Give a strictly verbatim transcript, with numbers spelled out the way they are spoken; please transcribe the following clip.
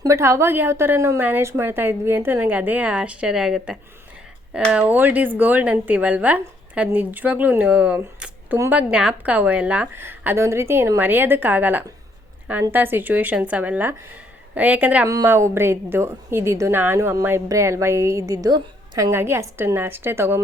But ಅವಾಗ ಯಾವ ಥರ ನಾವು ಮ್ಯಾನೇಜ್ ಮಾಡ್ತಾಯಿದ್ವಿ ಅಂತ ನನಗೆ ಅದೇ ಆಶ್ಚರ್ಯ ಆಗುತ್ತೆ. Old is gold ಅಂತೀವಲ್ವ, ಅದು ನಿಜವಾಗ್ಲೂ ತುಂಬ ಜ್ಞಾಪಕ ಅವೆಲ್ಲ. ಅದೊಂದು ರೀತಿ ಏನು ಮರೆಯೋದಕ್ಕಾಗಲ್ಲ ಅಂಥ ಸಿಚುವೇಶನ್ಸ್ ಅವೆಲ್ಲ. ಯಾಕಂದರೆ ಅಮ್ಮ ಒಬ್ಬರೇ ಇದ್ದು ಇದ್ದಿದ್ದು, ನಾನು ಅಮ್ಮ ಇಬ್ಬರೇ ಅಲ್ವಾ ಇದ್ದಿದ್ದು. ಹಾಗಾಗಿ ಅಷ್ಟನ್ನು ಅಷ್ಟೇ ತೊಗೊಂಬ.